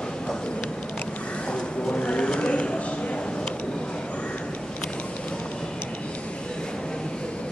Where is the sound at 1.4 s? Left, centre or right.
Left.